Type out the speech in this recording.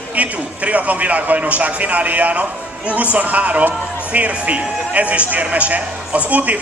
ITU triatlon világbajnokság fináléjának U23 férfi ezüstérmese az OT.